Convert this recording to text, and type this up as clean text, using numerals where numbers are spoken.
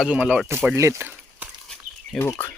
काजू मला वाटतं पडलेत. हे बघ.